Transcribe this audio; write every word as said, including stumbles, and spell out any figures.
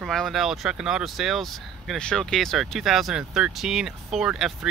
From Island Owl Truck and Auto Sales. I'm going to showcase our two thousand thirteen Ford F three.